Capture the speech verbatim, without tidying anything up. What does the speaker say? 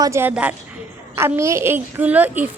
মজাদার। আমি এগুলো।